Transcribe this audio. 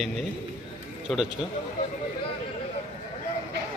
అయింది, చూడొచ్చు.